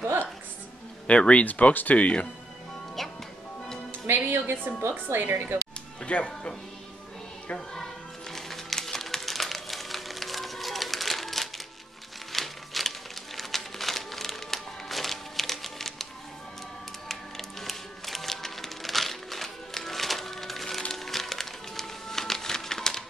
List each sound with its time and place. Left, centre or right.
1.0 s speech: left
1.4 s speech: left
3.0 s music: centre
4.1 s music: right
4.8 s speech: right
5.9 s speech: left
7.5 s music: centre
17.1 s music: centre